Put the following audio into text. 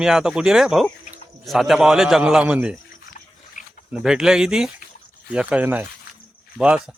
मी आता कुठे रे भाऊ? सात्या पावले जंगलामध्ये. आणि भेटले किती? एकही नाही. बस.